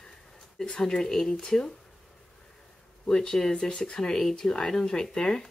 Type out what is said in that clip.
682, which is there's 682 items right there.